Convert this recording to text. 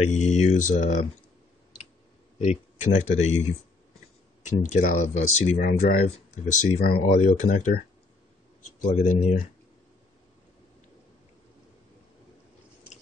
You use a connector that you can get out of a cdrom drive, like a cdrom audio connector. Just plug it in here.